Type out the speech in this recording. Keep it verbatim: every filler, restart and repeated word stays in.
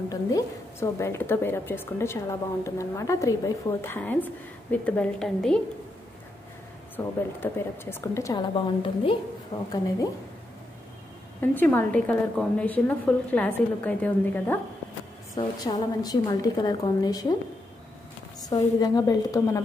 ఉంటుంది. So బెల్ట్తో pair up చేసుకుంటే చాలా బాగుంటుంది అనమాట. Three by fourth hands with belt అండి. సో బెల్ట్తో పేరప్ చేసుకుంటే చాలా బాగుంటుంది ఫ్రాక్ అనేది. మంచి మల్టీ కలర్ కాంబినేషన్లో full classy look అయితే ఉంది కదా. సో చాలా మంచి multi colour combination. So ఈ విధంగా బెల్ట్తో మనం.